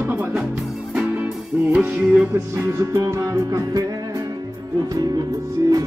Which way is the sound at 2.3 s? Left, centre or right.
Right.